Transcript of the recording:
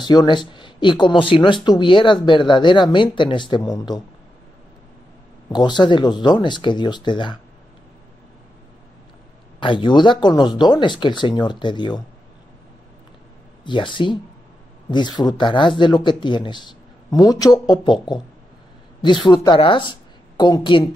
Y como si no estuvieras verdaderamente en este mundo. Goza de los dones que Dios te da. Ayuda con los dones que el Señor te dio. Y así disfrutarás de lo que tienes, mucho o poco. Disfrutarás con quien